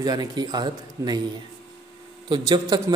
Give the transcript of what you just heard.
जाने की आदत नहीं है। तो जब तक मैं